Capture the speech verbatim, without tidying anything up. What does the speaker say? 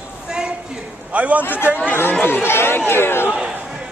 Thank you. I want to thank you. Thank you. Thank you.